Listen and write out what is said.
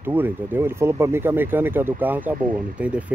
Entendeu? Ele falou pra mim que a mecânica do carro tá boa, não tem defeito.